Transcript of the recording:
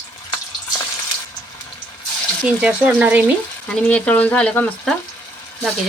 3-4 सोडणार आहे मी. आणि मी हे तळून झालं का मस्त बाकीचे.